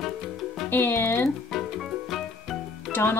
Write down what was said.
And Donald.